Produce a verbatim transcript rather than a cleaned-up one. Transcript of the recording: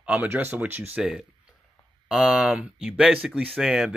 I'm addressing what you said. Um, you basically saying